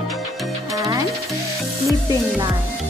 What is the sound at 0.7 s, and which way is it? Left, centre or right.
Music, centre.